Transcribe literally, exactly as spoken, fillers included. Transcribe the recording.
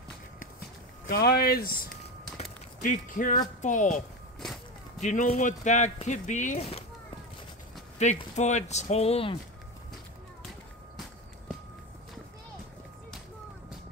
Guys, be careful. Do you know what that could be? Bigfoot's home.